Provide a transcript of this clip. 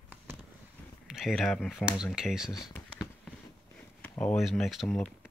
Hate having phones in cases. Always makes them look